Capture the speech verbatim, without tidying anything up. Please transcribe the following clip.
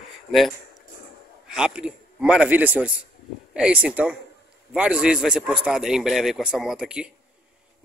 né? Rápido. Maravilha, senhores. É isso então. Vários vídeos vai ser postado aí em breve aí com essa moto aqui.